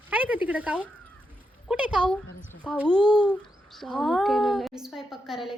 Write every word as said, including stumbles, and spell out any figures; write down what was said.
आहे का तिकडं काऊ? कुठे काऊ? काऊ. मी स्वयंपाक करायला.